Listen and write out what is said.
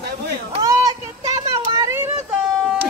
Oh, kita mawari ro do.